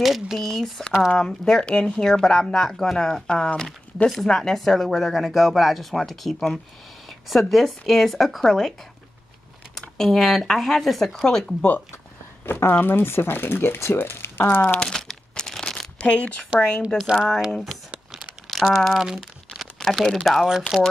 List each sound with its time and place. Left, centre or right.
0.0 s speech: centre
4.1 s speech: centre
9.8 s speech: centre
12.4 s speech: left
14.9 s crumpling: centre
16.0 s speech: centre
17.1 s speech: centre
17.9 s a sound: centre
18.7 s speech: centre
18.9 s crumpling: centre